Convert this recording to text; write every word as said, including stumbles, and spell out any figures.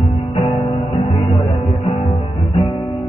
Vino a la Tierra.